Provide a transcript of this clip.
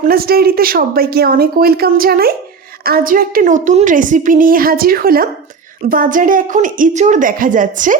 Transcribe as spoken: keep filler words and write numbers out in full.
স্বপ্নাস ডায়েরিতে সবাইকে অনেক welcome জানাই। আজও একটা নতুন রেসিপি নিয়ে হাজির হলাম। বাজারে এখন ইঁচড় দেখা যাচ্ছে।